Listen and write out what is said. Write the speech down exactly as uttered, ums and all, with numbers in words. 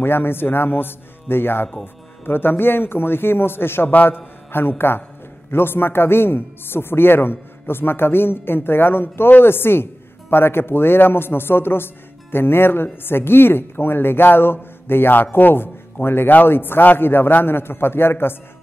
Ya mencionamos, de Jacob. Pero también, como dijimos, es Shabbat Hanukkah. Los Maccabim sufrieron, los Maccabim entregaron todo de sí para que pudiéramos nosotros tener, seguir con el legado de Jacob, con el legado de Yitzhak y de Abraham, de nuestros patriarcas.